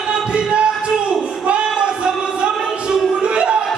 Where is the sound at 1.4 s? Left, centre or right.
Right.